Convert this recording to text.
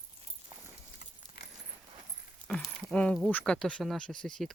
О, вушка, то, що наша сусідка.